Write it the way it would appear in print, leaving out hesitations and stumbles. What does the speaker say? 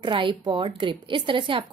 Tripod grip. इस तरह से आपको।